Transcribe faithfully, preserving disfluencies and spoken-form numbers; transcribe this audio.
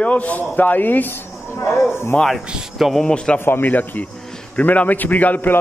Deus, Thaís, Marcos. Então vamos mostrar a família aqui. Primeiramente, obrigado pela